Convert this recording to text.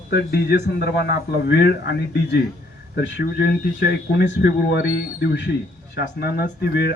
तर डीजे संदर्भानं आपला वेळ आणि डीजे, तर शिवजयंतीच्या 19 फेब्रुवारी दिवशी शासनानंच ती वेळ.